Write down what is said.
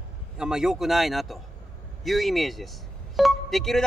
あんま良くないなというイメージです。できるだ